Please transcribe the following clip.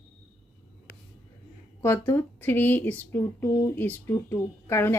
কত? 3:2:2, কারণ।